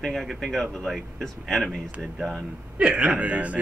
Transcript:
Thing I could think of was like this animes that done. Yeah, animes.